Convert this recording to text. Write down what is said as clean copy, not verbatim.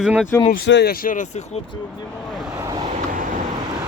На цьому все. Я ще раз цих хлопців обнімаю.